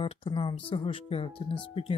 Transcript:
Kanalımıza hoş geldiniz. Bugün